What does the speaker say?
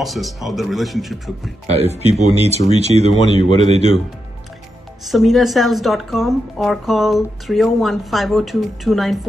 Process how the relationship should be. If people need to reach either one of you, what do they do? saminasells.com or call 301-502-2949.